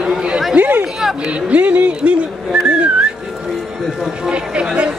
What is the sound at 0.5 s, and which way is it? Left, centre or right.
Chatter, right.